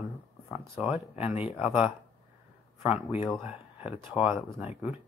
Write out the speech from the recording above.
Front side, and the other front wheel had a tyre that was no good.